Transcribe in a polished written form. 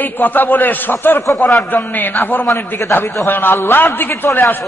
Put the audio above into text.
এই কথা বলে সতর্ক করার জন্য নাফরমানির দিকে ধাবিত হয় না, আল্লাহর দিকে চলে আসো।